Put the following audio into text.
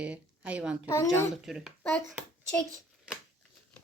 Hayvan türü, Anne. canlı türü. Bak çek.